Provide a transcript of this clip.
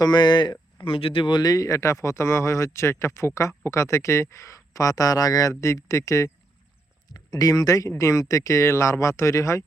প্রথমে আমি যদি বলি, এটা প্রথমে হয় হচ্ছে একটা পোকা, পোকা থেকে পাতার আগের দিক থেকে ডিম দেয়, ডিম থেকে লার্ভা তৈরি হয়।